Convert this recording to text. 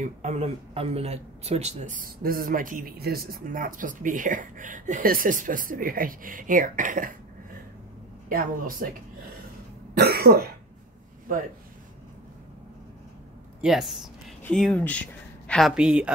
I'm gonna switch this. This is my TV. This is not supposed to be here. This is supposed to be right here. Yeah, I'm a little sick. But yes, huge happy.